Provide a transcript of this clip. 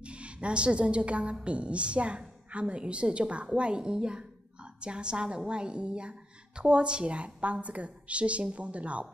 那世尊就刚刚比一下，他们于是就把外衣呀，袈裟的外衣呀，脱起来，帮这个失心疯的老。